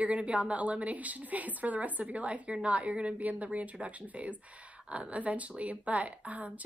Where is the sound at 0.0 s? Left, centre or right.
Right.